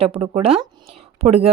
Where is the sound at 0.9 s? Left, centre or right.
Right.